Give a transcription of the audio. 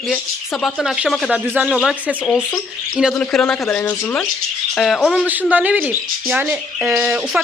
Sabahtan akşama kadar düzenli olarak ses olsun. İnadını kırana kadar en azından. Onun dışında ne bileyim yani ufak.